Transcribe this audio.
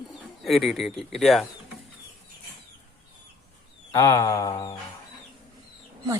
കിട്ടി കിട്ടി കിട്ടി കിട്ടിയാ? ആ.